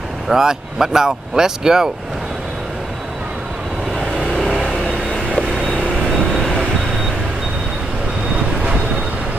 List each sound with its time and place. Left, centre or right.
0.3 s speech: centre
4.4 s vehicle: centre